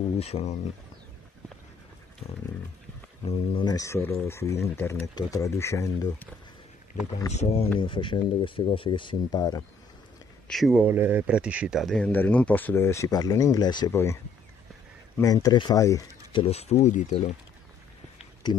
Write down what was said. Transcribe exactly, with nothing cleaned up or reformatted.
Uso, non, non, non è solo su internet o traducendo le canzoni o facendo queste cose che si impara. Ci vuole praticità, devi andare in un posto dove si parla in inglese, poi mentre fai te lo studi, te lo ti.